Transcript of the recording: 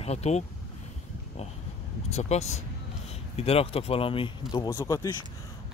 Ható a útszakasz. Ide raktak valami dobozokat is.